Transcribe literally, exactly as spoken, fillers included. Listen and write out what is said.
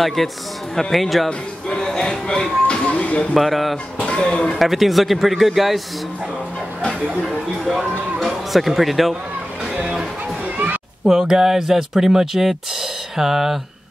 Like it's a paint job, but uh, everything's looking pretty good, guys. It's looking pretty dope. Well guys, that's pretty much it. Uh,